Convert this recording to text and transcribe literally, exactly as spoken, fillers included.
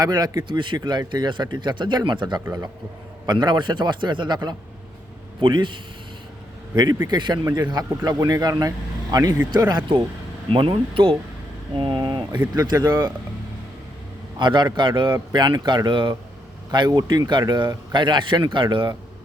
वेळा कितवी शिकला आहे त्याच्यासाठी त्याचा जन्माचा दाखला लागतो, पंधरा वर्षाचा वास्तव्याचा दाखला, पोलीस व्हेरिफिकेशन म्हणजे हा कुठला गुन्हेगार नाही आणि इथं राहतो म्हणून तो इथलं त्याचं आधार card, pan card, काय वोटिंग कार्ड, काय राशन कार्ड.